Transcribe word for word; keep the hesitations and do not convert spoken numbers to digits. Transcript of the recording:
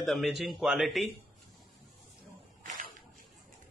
Amazing quality.